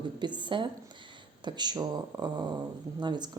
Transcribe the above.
Під все. Так що навіть.